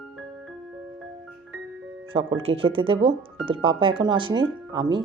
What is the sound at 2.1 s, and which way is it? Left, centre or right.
Speech, right.